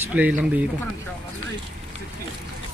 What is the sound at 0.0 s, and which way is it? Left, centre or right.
Speech, centre.